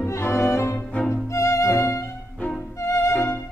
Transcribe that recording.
(no speech)